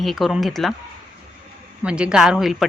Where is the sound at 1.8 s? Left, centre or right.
Centre.